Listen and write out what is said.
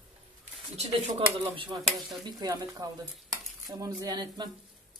İçi de çok hazırlamışım arkadaşlar. Bir kıyamet kaldı. Ben bunu ziyan etmem.